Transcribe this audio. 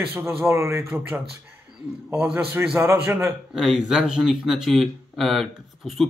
Nisu dozvolili Krupčanci. Ovde su i zaražene. I zaraženih, znači, postupili.